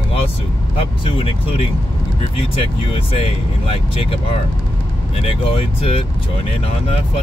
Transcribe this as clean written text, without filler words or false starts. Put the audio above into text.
Lawsuit up to and including Reviewtech USA and like Jacob R. And they're going to join in on the